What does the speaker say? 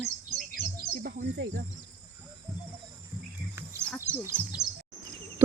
ती भाऊंच आहे का? असो.